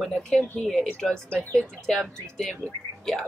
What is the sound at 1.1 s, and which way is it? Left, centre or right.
Speech, right.